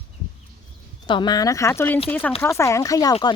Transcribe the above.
ต่อมานะคะ จุลินทรีย์สังเคราะห์แสงเขย่าก่อน